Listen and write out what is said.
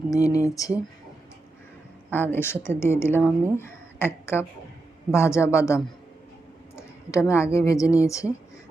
নিয়ে নিয়েছি। আর এর সাথে দিয়ে দিলাম আমি 1 কাপ ভাজা বাদাম। এটা আমি আগে ভেজে নিয়েছি।